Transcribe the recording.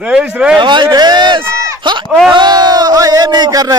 Race, race, race. हाँ, ये नहीं कर रहा।